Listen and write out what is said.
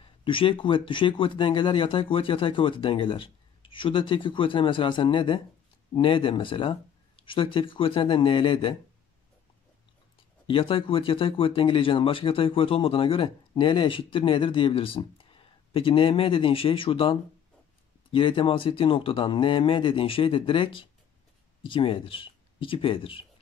Düşey kuvvet düşey kuvveti dengeler, yatay kuvvet yatay kuvveti dengeler. Şurada tepki kuvvetine mesela sen ne de? N de mesela. Şurada tepki kuvvetine de NL de. Yatay kuvvet yatay kuvvet dengeleyeceğinden başka yatay kuvvet olmadığına göre NL eşittir N'dir diyebilirsin. Peki NM dediğin şey şuradan yere temas ettiği noktadan NM dediğin şey de direkt 2M'dir. 2P'dir.